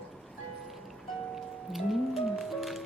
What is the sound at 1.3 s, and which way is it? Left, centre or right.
Music, centre.